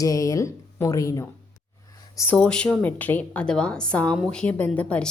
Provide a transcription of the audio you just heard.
JL Moreno. Sociometry അഥവാ സാമൂഹ്യബന്ധ.